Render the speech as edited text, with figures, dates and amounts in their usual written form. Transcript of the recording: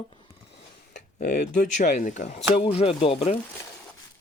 До чайника. Це вже добре.